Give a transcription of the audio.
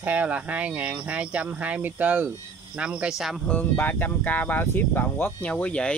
Theo là 2224, 5 cây sam hương 300k bao ship toàn quốc nha quý vị.